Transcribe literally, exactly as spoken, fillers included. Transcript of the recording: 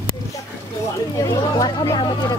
उहाँ थमे आमातिर।